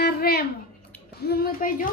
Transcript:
Ремо. Ну, мы пойдем.